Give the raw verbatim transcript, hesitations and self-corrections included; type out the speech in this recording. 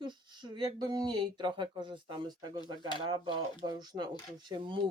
Już jakby mniej trochę korzystamy z tego zegara, bo, bo już nauczył się mówić.